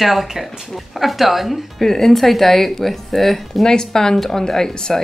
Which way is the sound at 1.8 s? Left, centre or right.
Centre.